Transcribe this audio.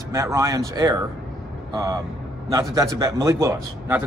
Matt Ryan's heir, not that that's a bad, Malik Willis, not that